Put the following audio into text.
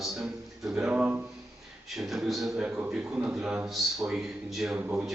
wybrała świętego Józefa jako opiekuna dla swoich dzieł, bo